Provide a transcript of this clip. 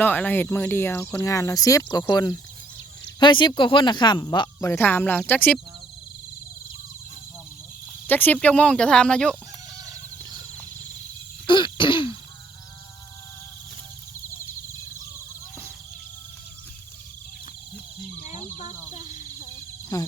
ร้อย ลาวเฮ็ดมื้อเดียว คนงานลาว 10 กว่าคน เฮ้ย 10 กว่าคนน่ะค่ำบ่ บ่ได้ถามลาว จัก 10 จักโมงจะถามลาวอยู่